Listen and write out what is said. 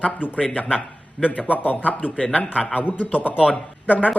ทัพยูเครนอย่างหนัก เนื่องจากว่ากองทัพยูเครนนั้นขาดอาวุธยุทโธปกรณ์ดังนั้น